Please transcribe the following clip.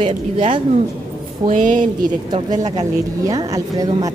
Realidad fue el director de la galería, Alfredo.